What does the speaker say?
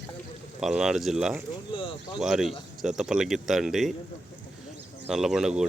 పల్నాడు జిల్లా వారి జతపల్లి గిత్త అండి. నల్లబండగూడెం.